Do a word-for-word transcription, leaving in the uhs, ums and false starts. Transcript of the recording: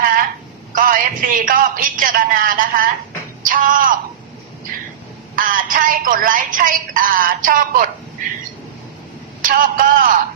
ก็ FC ก็พิจารณานะคะ ชอบ อ่าใช่กดไลค์ใช่อ่าชอบกด ชอบก็